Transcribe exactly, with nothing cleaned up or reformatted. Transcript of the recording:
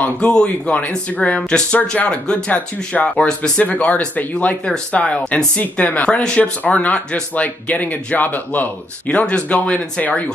On Google, you can go on Instagram. Just search out a good tattoo shop or a specific artist that you like their style and seek them out. Apprenticeships are not just like getting a job at Lowe's. You don't just go in and say, are you